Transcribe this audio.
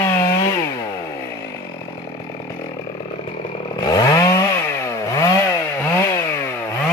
(no speech)